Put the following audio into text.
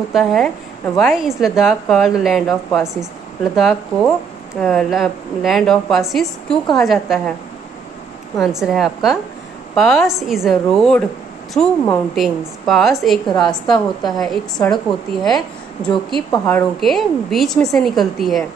होता है। Why is Ladakh called land of passes? Ladakh को land of passes क्यों कहा जाता है? आंसर है आपका, pass is a road through mountains. Pass एक रास्ता होता है, एक सड़क होती है जो कि पहाड़ों के बीच में से निकलती है।